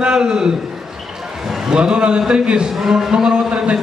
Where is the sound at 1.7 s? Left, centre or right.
Right.